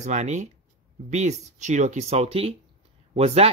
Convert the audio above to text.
زمانی، 20 چیرۆکی سەوتی و.